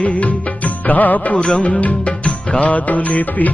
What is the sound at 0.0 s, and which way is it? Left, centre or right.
Music, left.